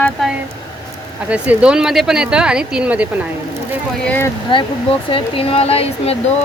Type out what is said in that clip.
आता है। अच्छा, दोनमध्ये पण येतं आणि तीनमध्ये पण आहे. ये देखो, ये dry fruit box है तीन वाला, इसमें दो।